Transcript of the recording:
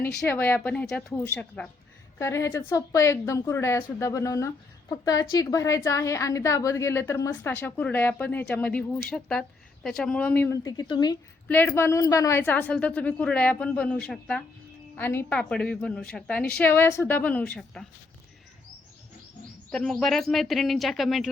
आणि शेवया पण ह्याच्यात होऊ शकतात, कारण ह्याच्यात सोपं एकदम कुरडयासुद्धा बनवणं. फक्त चीक भरायचा आहे आणि दाबत गेलं तर मस्त अशा कुरडया पण ह्याच्यामध्ये होऊ शकतात. त्याच्यामुळं मी म्हणते की तुम्ही प्लेट बनवून बनवायचं असेल तर तुम्ही कुरडया पण बनवू शकता आणि पापड बी बनवू शकता आणि शेवयासुद्धा बनवू शकता. तर मग बऱ्याच मैत्रिणींच्या कमेंटला.